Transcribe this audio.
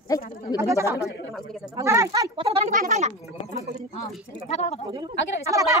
ଆଉ।